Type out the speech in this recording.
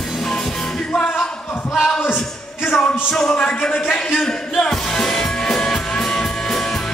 Beware of the flowers, because I'm sure they're going to get you. Yeah.